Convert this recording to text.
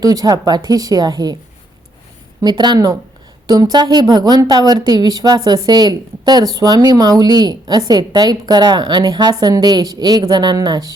तुझ्या पाठीशी आहे. मित्रांनो, तुमचाही भगवंतावरती विश्वास असेल तर स्वामी माऊली असे टाईप करा आणि हा संदेश एक जणांना.